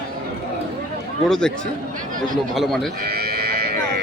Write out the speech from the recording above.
গরু দেখছি যেগুলো ভালো মানের।